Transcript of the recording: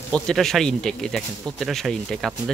প্রত্যেকটা শাড়ি ইনটেক, এই দেখেন প্রত্যেকটা শাড়ি ইনটেক। আপনাদের।